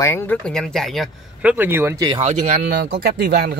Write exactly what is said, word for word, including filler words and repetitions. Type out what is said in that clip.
Bán rất là nhanh chạy nha. Rất là nhiều anh chị hỏi chừng anh có Captiva.